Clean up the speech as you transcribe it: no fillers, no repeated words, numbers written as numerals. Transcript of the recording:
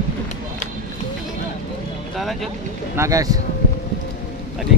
Kita lanjut. Nah guys, tadi